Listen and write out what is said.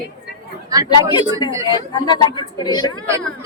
Luggage ಬೇರೆ, ನನ್ನ luggage.